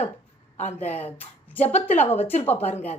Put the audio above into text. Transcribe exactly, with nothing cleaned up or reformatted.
அந்த ஜெபத்தில் அவ வச்சிருப்பா பாருங்க.